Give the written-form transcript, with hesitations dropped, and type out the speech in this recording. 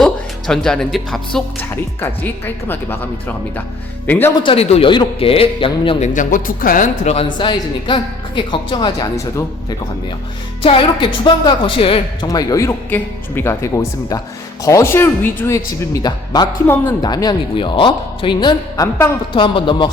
전자레인지 밥솥 자리까지 깔끔하게 마감이 들어갑니다. 냉장고 자리도 여유롭게 양문형 냉장고 2칸 들어가는 사이즈니까 크게 걱정하지 않으셔도 될 것 같네요. 자, 이렇게 주방과 거실 정말 여유롭게 준비가 되고 있습니다. 거실 위주의 집입니다. 막힘없는 남향이고요. 저희는 안방부터 한번 넘어가.